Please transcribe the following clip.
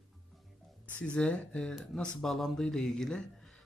Size nasıl bağlandığı ile ilgili.